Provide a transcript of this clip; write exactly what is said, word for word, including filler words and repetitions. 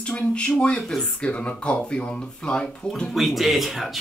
To enjoy a biscuit and a coffee on the flight, Paul, didn't we? We did, actually.